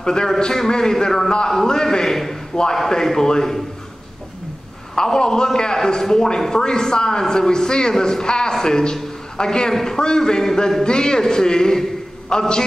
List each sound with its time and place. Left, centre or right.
0.0 s a man's voice: centre
4.9 s a man's voice: centre